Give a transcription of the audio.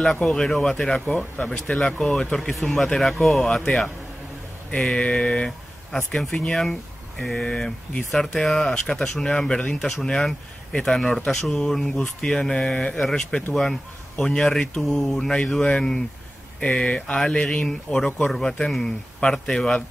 Bestelako gero baterako eta bestelako etorkizun baterako atea. Azken finean, gizartea askatasunean, berdintasunean eta nortasun guztien errespetuan oinarritu nahi duen ahalegin orokor baten parte bat.